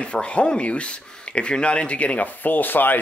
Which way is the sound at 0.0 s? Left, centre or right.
Left.